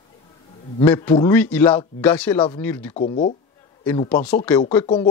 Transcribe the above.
Mais pour lui, il a gâché l'avenir du Congo et nous pensons que OK Congo.